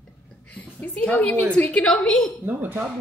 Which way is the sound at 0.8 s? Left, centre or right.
Left.